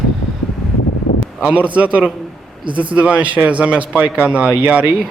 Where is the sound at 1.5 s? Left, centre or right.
Right.